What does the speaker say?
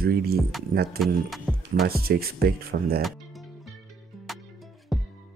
Really nothing much to expect from that.